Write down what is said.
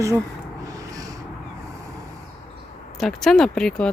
Так, це, наприклад.